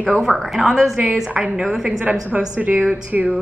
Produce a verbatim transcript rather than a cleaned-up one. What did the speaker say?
Over. And on those days, I know the things that I'm supposed to do to